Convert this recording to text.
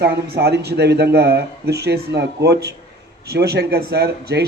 స్థానం సాధించే విధంగా కృషి చేసిన కోచ్ శివశంకర్ సార్, జై.